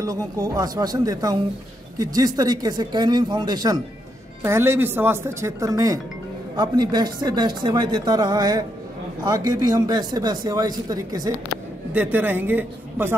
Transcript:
लोगों को आश्वासन देता हूं कि जिस तरीके से कैनविन फाउंडेशन पहले भी स्वास्थ्य क्षेत्र में अपनी बेस्ट से बेस्ट सेवाएं देता रहा है, आगे भी हम बेस्ट से बेस्ट सेवा इसी तरीके से देते रहेंगे। बस।